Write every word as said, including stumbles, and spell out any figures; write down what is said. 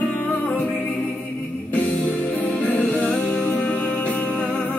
I love.